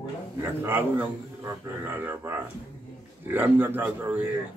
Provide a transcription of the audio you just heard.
Na kal nong wa pe na la ba. Lam na ka to hi.